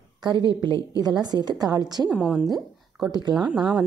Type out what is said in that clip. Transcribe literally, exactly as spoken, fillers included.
கறிவேப்பிலை இதெல்லாம் சேர்த்து தாளித்து நம்ம வந்து கொட்டிக்கலாம். நான் வந்து.